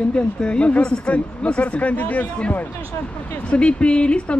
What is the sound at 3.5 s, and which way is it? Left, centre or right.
Speech, left.